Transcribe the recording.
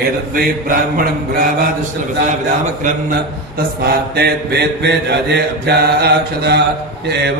एतद्वै ब्राह्मणं गुरावादिश्रवसा विदामक्रन् तस्मात्ते द्वे द्वे जाजे अभ्याक्षता। एव।